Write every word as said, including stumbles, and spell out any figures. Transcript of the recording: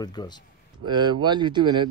It goes. Uh, while you're doing it,